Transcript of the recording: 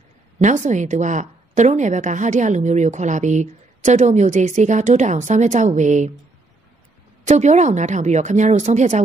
နောက်ဆိုရင် သူကသူတို့နယ်ဘက်ကဟာတရလူမျိုးတွေကိုခေါ်လာပြီးကျုပ်တို့မျိုးကြီးစီကားတိုးတက်အောင်ဆောင်ရွက်ကြဖို့ပဲ။ကျုပ်ပြောတာကိုနားထောင်ပြီးတော့ခင်ဗျားတို့ဆုံးဖြတ်ကြ။